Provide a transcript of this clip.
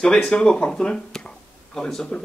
Skal vi gå og pante nå? Har vi en søppel?